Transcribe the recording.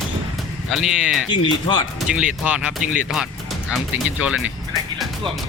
อันนี้ จิ้งหรีดทอด จิ้งหรีดทอดครับจิ้งหรีดทอดเอาสิงกินโชว์เลยนี่ ไม่ได้กินละช่วง